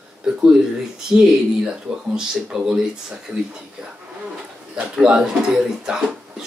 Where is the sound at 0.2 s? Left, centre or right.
Centre.